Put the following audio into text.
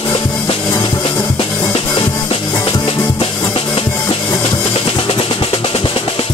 (no speech)